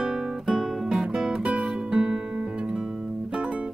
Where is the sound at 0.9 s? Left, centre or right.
Centre.